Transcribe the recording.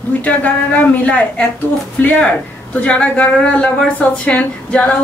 দুইটা গারারা মিলায় এত ফ্লেয়ার। তো যারা গারারা লাভার্স আছেন, যারা